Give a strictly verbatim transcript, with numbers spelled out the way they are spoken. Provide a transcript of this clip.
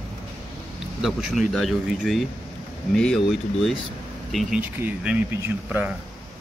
Vou dar continuidade ao vídeo aí. seis oito dois. Tem gente que vem me pedindo pra